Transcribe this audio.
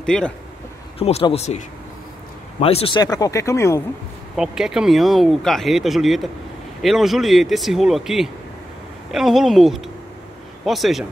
Deixa eu mostrar a vocês. Mas isso serve para qualquer caminhão, viu? Qualquer caminhão, carreta, Julieta. Ele é um Julieta. Esse rolo aqui é um rolo morto. Ou seja,